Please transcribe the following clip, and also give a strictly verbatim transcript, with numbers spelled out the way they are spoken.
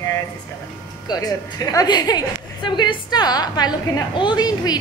Yes, it's going. Good. Good. Okay, so we're going to start by looking at all the ingredients.